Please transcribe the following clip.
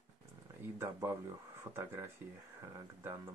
И добавлю фотографии к данному.